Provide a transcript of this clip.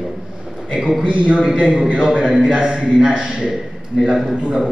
Ecco, qui io ritengo che l'opera di Grassi rinasce nella cultura